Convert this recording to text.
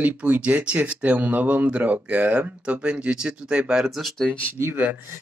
Jeśli pójdziecie w tę nową drogę, to będziecie tutaj bardzo szczęśliwe.